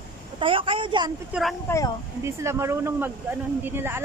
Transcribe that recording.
Tayo kayo dyan, picturean ko kayo. Hindi sila marunong mag, ano, hindi nila alam.